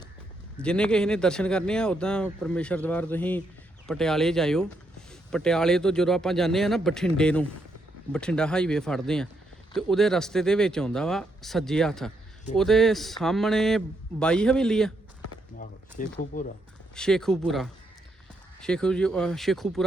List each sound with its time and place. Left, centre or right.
0.5 s speech: centre
15.5 s speech: left
16.9 s speech: centre